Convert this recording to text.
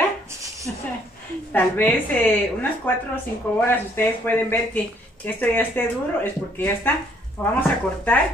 Tal vez unas 4 o 5 horas. Ustedes pueden ver que esto ya esté duro, es porque ya está. Lo vamos a cortar.